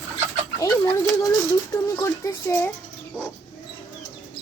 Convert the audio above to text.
এই মুরগিগুলো দুষ্টুমি করতেছে।